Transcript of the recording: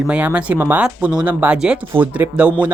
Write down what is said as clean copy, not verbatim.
Mayaman si mama at puno ng budget, food trip daw muna.